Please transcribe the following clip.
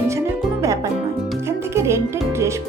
টেনশনের কোনো ব্যাপার নয়, এখান থেকে রেন্টেড ড্রেস।